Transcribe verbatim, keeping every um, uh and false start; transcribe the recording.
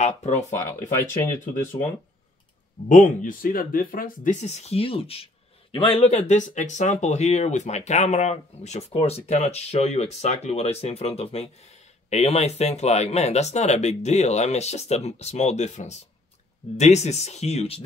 profile. If I change it to this one, boom, you see that difference? This is huge. You might look at this example here with my camera, which of course it cannot show you exactly what I see in front of me. And you might think like, man, that's not a big deal. I mean, it's just a small difference. This is huge.